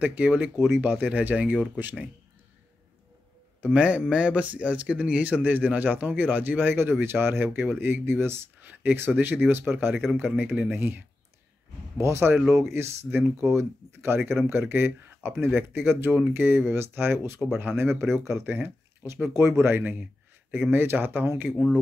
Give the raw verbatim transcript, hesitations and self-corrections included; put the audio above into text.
केवल एक कोरी बातें रह जाएंगी और कुछ नहीं। तो मैं मैं बस आज के दिन यही संदेश देना चाहता हूँ कि राजीव भाई का जो विचार है वो केवल एक दिवस, एक स्वदेशी दिवस पर कार्यक्रम करने के लिए नहीं है। बहुत सारे लोग इस दिन को कार्यक्रम करके अपने व्यक्तिगत जो उनके व्यवस्था है उसको बढ़ाने में प्रयोग करते हैं, उसमें कोई बुराई नहीं है। लेकिन मैं ये चाहता हूँ कि उन लोगों।